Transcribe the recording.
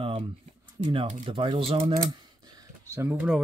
You know, the vital zone there. So moving over.